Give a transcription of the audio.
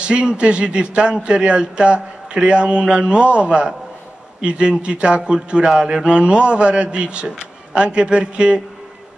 Sintesi di tante realtà creiamo una nuova identità culturale, una nuova radice, anche perché